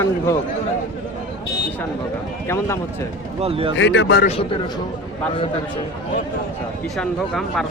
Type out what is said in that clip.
ভোগ, কিষান ভোগ আম। কেমন দাম হচ্ছে? এইটা 1200 1300। 1200 1300। আচ্ছা, কিষান ভোগ আম।